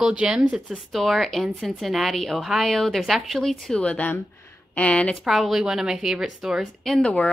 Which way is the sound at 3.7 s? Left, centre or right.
Left.